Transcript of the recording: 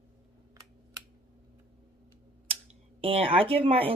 And I give my